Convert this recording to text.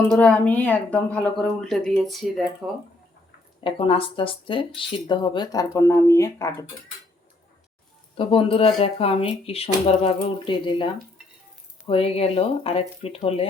বন্ধুরা, আমি একদম ভালো করে উল্টে দিয়েছি, দেখো। এখন আস্তে আস্তে সিদ্ধ হবে, তারপর নামিয়ে কাটবো। তো বন্ধুরা দেখো, আমি কি সুন্দরভাবে উল্টে দিলাম, হয়ে গেল। আরেক পিঠ হলে।